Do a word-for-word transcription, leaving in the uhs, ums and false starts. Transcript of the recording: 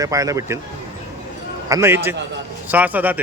पाहायला भेटतील. अण्णा, याचे सहा सहा दाते.